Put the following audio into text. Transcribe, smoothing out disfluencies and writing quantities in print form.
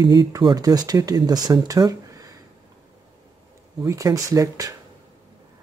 Need to adjust it in the center. We can select.